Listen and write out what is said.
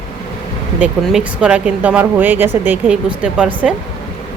দেখুন, মিক্স করা কিন্তু আমার হয়ে গেছে, দেখেই বুঝতে পারছেন।